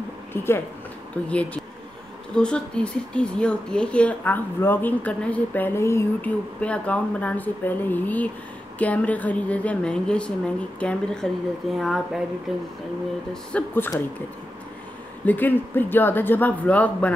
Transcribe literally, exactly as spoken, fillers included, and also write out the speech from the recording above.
ठीक है। तो ये चीज़। तो दोस्तों तीसरी चीज़ ये होती है कि आप व्लॉगिंग करने से पहले ही, यूट्यूब पे अकाउंट बनाने से पहले ही कैमरे ख़रीद लेते हैं, महंगे से महंगे कैमरे ख़रीद लेते हैं, आप एडिटिंग कर लेते हैं, सब कुछ ख़रीद लेते हैं। लेकिन फिर क्या होता है जब आप व्लॉग बना।